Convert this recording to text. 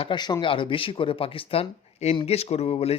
ঢাকার সঙ্গে আরও বেশি করে পাকিস্তান এনগেজ করবে বলে।